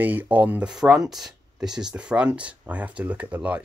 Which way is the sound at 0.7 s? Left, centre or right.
Centre.